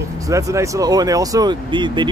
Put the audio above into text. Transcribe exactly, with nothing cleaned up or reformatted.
So that's a nice little, oh, and they also, they, they do